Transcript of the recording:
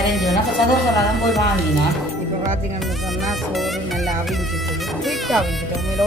Arrange பண்ண அப்போ சதோசலா தான் போய் வாங்கினேன். இப்போ பார்த்தீங்கன்னு சொன்னால் சோறு நல்லா அவிஞ்சிட்டுது, குயிக்காக அவிஞ்சிட்டு உண்மையில.